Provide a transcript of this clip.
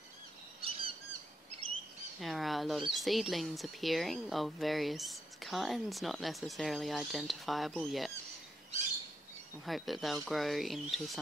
There are a lot of seedlings appearing of various kinds, not necessarily identifiable yet. I hope that they'll grow into some.